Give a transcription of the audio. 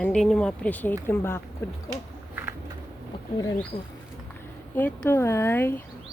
Hindi nyo ma-appreciate yung bakod ko. Bakuran ko. Ito ay